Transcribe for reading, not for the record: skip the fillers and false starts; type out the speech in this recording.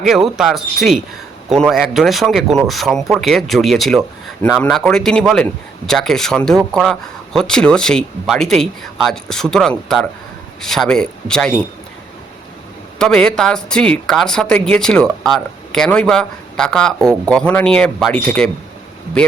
আগেও তার স্ত্রী কোনো একজনের সঙ্গে কোনো সম্পর্কে জড়িয়েছিল। নাম না করে তিনি বলেন, যাকে সন্দেহ করা হচ্ছিল সেই বাড়িতেই আজ, সুতরাং তার সাবে যায়নি। তবে তার স্ত্রী কার সাথে গিয়েছিল আর কেনই বা টাকা ও গহনা নিয়ে বাড়ি থেকে বের।